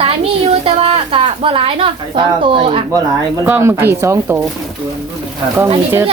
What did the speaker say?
หลายมีอยู่แต่ว่ากะบ่หลายเนาะสองตัวอ่ะ บ่หลายมัน กล้องเมื่อกี้สองตัว กล้องนี้เจอ